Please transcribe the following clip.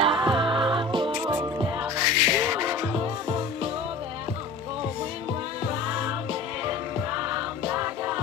You will never know that I'm going round and round I go.